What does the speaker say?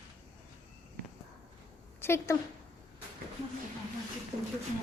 Çektim.